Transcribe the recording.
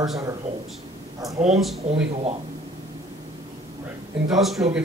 On our homes. Our homes only go up. Right. Industrial gets